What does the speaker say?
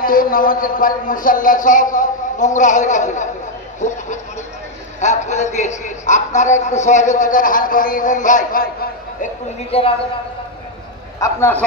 তো নামাজের পর মুসাল্লা সব নোংরা হয়ে যাবে। হ্যাঁ, করে দিয়েছি। আপনারা একটু সহযোগিতার হাত বাড়িয়ে দেন ভাই, একটু নিজেরা আপনার।